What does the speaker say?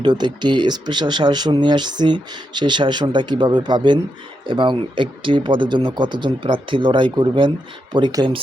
ভিডিওতে একটি special suggestion নিয়ে আসছি। সেই সাজেশনটা কীভাবে পাবেন এবং একটি পদের জন্য কতজন প্রার্থী লড়াই করবেন, পরীক্ষা।